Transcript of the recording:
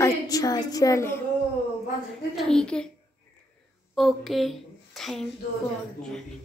अच्छा चले ठीक है, okay, thank for.